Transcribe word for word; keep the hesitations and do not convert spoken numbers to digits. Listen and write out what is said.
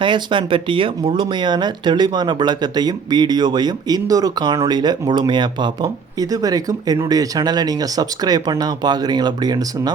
Heirs van பற்றிய முழுமையான தெளிவான விளக்கத்தையும் வீடியோவையும் இந்த ஒரு காணொளியில் முழுமையாக பார்ப்போம். இதுவரைக்கும் என்னுடைய சேனலை நீங்கள் சப்ஸ்கிரைப் பண்ணால் பார்க்குறீங்க அப்படின்னு சொன்னால்.